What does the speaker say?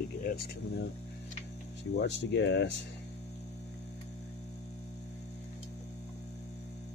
The gas coming out. So you watch the gas.